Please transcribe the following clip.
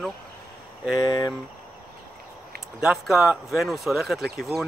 דווקא ונוס הולכת לכיוון